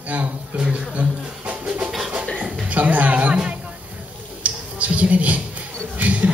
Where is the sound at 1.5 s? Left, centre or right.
Right.